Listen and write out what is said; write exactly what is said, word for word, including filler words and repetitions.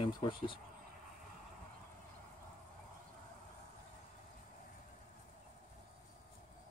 Horses.